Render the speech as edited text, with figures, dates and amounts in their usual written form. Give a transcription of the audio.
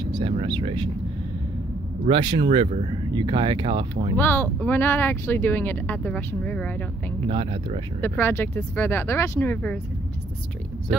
Salmon restoration. Russian River, Ukiah, California. Well, we're not actually doing it at the Russian River, I don't think. Not at the Russian River. The project is further out. The Russian River is really just a stream. So